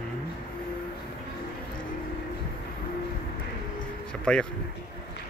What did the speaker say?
Все, поехали.